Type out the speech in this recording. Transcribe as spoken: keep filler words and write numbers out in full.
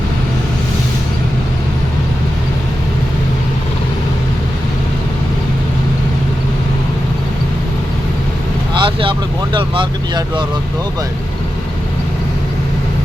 આ છે આપણે ગોંડલ માર્કેટ યાર્ડ વાળો રસ્તો હો ભાઈ.